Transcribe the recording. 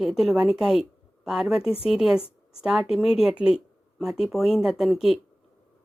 చేతులు వణికాయి. Parvathi serious, start immediately. మతిపోయింది అతనికి.